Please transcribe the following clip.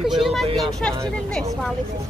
Because you might be interested in this while this is